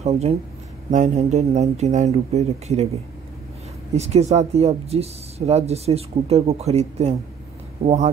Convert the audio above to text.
999 रुपये रखी रहे। इसके साथ ही आप जिस राज्य से स्कूटर को ख़रीदते हैं वहाँ।